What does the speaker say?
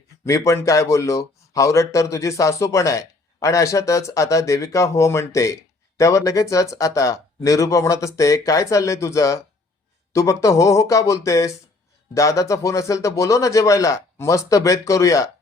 मी पण काय बोललो, हावरट तर तुझी सासू पण आहे. आणि अशातच आता देविका हो म्हणते. त्यावर लगेचच आता निरूपा म्हणत असते, काय चाललंय तुझं? तू फक्त हो हो का बोलतेस? दादाचा फोन असेल तर बोलव ना जेवायला, मस्त बेत करूया.